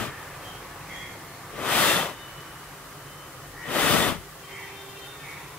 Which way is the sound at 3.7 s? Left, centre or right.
Left.